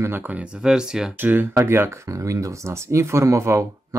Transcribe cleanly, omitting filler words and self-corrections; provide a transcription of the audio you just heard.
Na koniec wersję, czy tak jak Windows nas informował,